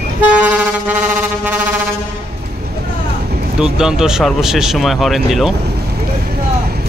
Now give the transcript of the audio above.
দুর্দান্ত সর্বশেষ সময় হরেন দিল।